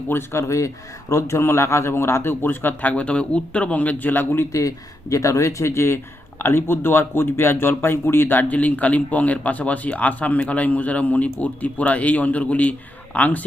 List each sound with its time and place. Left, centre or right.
0.1 s a man's voice: left
4.5 s speech: left